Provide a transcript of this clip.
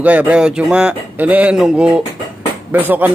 Juga ya bro, cuma ini nunggu besokan.